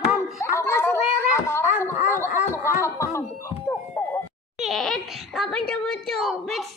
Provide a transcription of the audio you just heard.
Aku selera. Am am am am am. Kapan coba-coba?